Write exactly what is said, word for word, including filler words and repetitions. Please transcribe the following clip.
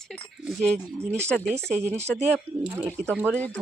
যে জিনিসটা দিই, সেই জিনিসটা দিয়ে এই পীতাম্বরী।